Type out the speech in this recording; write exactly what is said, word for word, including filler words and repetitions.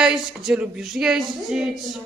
Gdzie lubisz jeździć?